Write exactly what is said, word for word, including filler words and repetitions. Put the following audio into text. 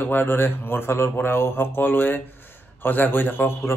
কোৱাৰ দৰে মোৰ ফালৰ পৰাও সকলোৱে সজাগ হৈ থাকক।